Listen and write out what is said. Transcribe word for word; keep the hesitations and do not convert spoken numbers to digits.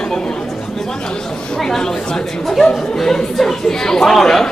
Tara.